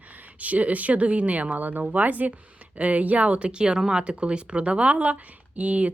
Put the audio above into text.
Ще до війни я мала на увазі. Я отакі аромати колись продавала, і